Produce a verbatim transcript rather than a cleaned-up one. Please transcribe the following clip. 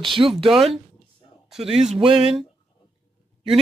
What you've done to these women, you need.